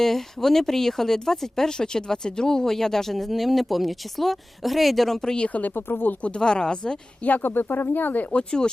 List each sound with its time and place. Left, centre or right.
0.0 s speech: centre
5.5 s speech: left
6.2 s speech: centre
7.3 s speech: left
8.4 s speech: centre